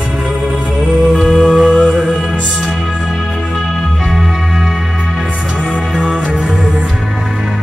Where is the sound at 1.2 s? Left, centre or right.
Centre.